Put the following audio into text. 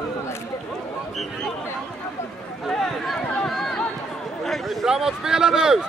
Framåt, spela nu!